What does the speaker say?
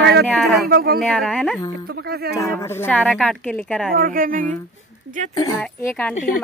न्यारा न्यारा है ना, चारा काट के लेकर आ रही है। एक आंटी।